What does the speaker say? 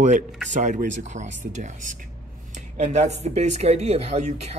It sideways across the desk. And that's the basic idea of how you